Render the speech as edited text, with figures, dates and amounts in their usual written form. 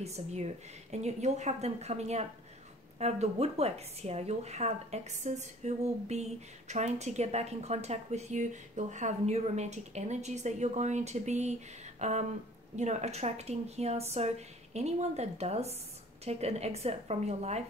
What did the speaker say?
Piece of you, and you'll have them coming out of the woodworks here. You'll have exes who will be trying to get back in contact with you. You'll have new romantic energies that you're going to be, you know, attracting here. So anyone that does take an exit from your life,